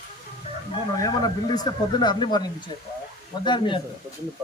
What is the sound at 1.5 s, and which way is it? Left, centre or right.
Speech, centre.